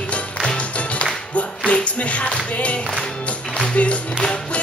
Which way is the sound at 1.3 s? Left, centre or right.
Left.